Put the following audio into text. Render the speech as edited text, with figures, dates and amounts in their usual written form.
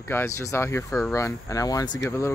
Guys, just out here for a run, and I wanted to give a little